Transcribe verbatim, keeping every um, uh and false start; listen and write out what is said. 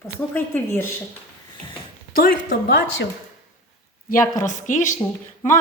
Послухайте віршик. Той, хто бачив, як розкішні.